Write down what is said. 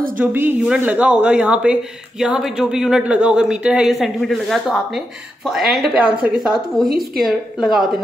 जो भी यूनिट लगा होगा यहाँ पे जो भी यूनिट लगा होगा, मीटर है या सेंटीमीटर लगा है, तो आपने एंड पे आंसर के साथ वही स्क्वायर लगा देना।